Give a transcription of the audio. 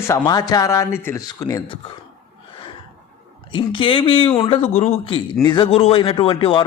సమాచారాన్ని తెలుసుకునేందుకు. ఇంకేమీ ఉండదు గురువుకి. నిజ గురువు అయినటువంటి వారు.